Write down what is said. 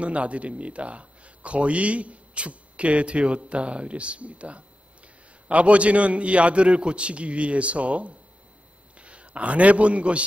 아들입니다. 거의 죽게 되었다 그랬습니다. 아버지는 이 아들을 고치기 위해서 안 해본 것이